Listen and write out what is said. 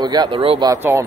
We got the robots all in